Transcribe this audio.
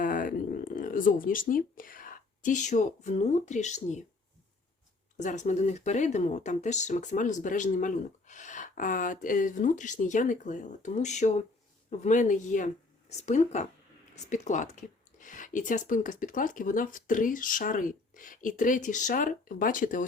Зовнішні. Ті, що внутрішні, зараз ми до них перейдемо, там теж максимально збережений малюнок. А внутрішній я не клеїла, тому що в мене є спинка з підкладки. І ця спинка з підкладки, вона в три шари. І третій шар, бачите, ось.